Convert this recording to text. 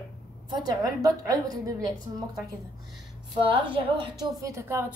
فتح علبة البيبليد، اسم المقطع كذا. فارجعوا حتشوف فيه تكامل.